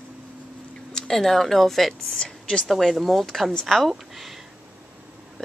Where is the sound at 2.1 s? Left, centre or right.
Centre.